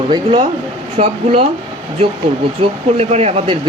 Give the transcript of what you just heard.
এগুলো সবগুলো যোগ করব, যোগ করলে পরে আমাদের।